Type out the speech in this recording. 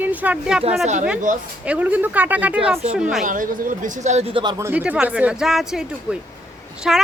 Screenshot দিয়ে আপনারা দিবেন। এগুলো কিন্তু কাটাকাটির অপশন নাই। 2.5 গজ, এগুলো বেশি চাইলে দিতে পারবো না, দিতে পারবেন না, যা আছে এটুকুই। সারা।